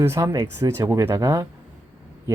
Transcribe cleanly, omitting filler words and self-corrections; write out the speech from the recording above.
3x 제곱에다가.